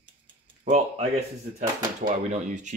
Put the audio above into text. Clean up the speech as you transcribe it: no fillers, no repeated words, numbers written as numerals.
Well, I guess this is a testament to why we don't use cheap.